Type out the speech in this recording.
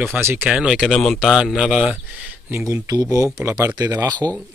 Lo fácil que es, no hay que desmontar nada, ningún tubo por la parte de abajo.